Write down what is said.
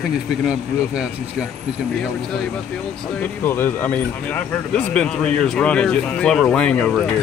I think he's picking up real fast. He's going to be helpful. Tell you about the old stadium? How difficult is it? I mean, I've heard this has been 3 years running, getting Clubber Lang over here.